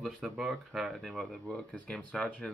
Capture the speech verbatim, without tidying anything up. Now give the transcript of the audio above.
Published the book. Uh, the name of the book is Game Strategy.